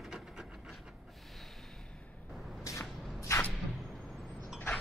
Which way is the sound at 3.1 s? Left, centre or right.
Left.